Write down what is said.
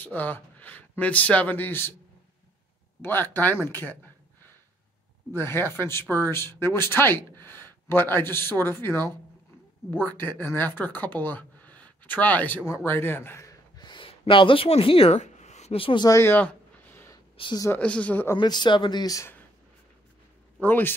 Mid-70s black diamond kit. The half-inch spurs. It was tight, but I just sort of, you know, worked it. And after a couple of tries, it went right in. Now this one here, this was a mid-70s, early